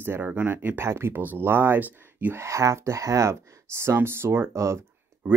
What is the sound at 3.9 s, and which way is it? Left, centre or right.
Speech, right.